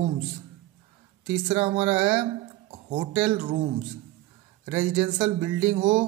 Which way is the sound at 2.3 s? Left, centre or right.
Centre.